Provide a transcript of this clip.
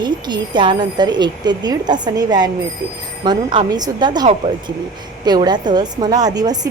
की त्यानंतर 1 ते 1.5 तासाने व्हॅन मिळते, म्हणून आम्ही सुद्धा धावपळ केली. तेवढ्यातच मला आदिवासी.